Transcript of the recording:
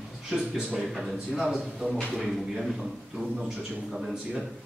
Wszystkie swoje kadencje, nawet tą, o której mówiłem, tą trudną trzecią kadencję.